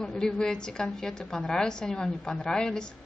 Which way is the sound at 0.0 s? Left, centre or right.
Centre.